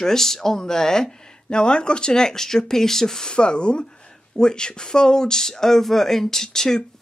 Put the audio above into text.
On there. Now I've got an extra piece of foam which folds over into two.